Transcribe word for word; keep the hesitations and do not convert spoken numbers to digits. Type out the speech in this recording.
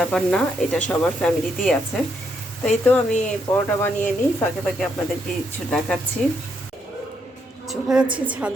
ব্যাপার না, এটা সবার ফ্যামিলিতেই আছে। তাই তো আমি পরোটা বানিয়ে নিই, ফাঁকে ফাঁকে আপনাদেরকে কিছু দেখাচ্ছি। চলে যাচ্ছি ছাদে।